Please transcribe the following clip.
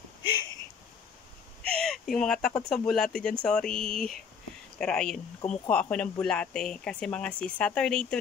Yung mga takot sa bulate dyan, sorry. Pero ayun, kumukuha ako ng bulate kasi mga sis, Saturday.